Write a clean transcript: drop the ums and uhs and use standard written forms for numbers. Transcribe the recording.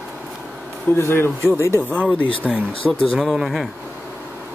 We just ate them. Yo, they devour these things. Look, there's another one right here.